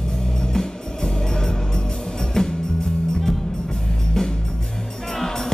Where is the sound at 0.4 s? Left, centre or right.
Left.